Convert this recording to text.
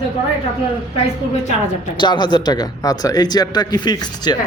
করা, এটা আপনার প্রাইস পড়বে 4000 টাকা। 4000 টাকা। আচ্ছা, এই চেয়ারটা কি ফিক্সড চেয়ার? হ্যাঁ।